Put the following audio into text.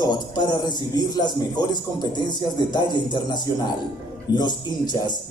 Para recibir las mejores competencias de talla internacional. Los hinchas.